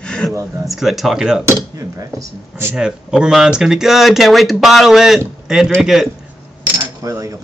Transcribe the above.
Very well done. It's because I talk it up. You've been practicing. I have. Obermann's gonna be good. Can't wait to bottle it and drink it. Not quite like a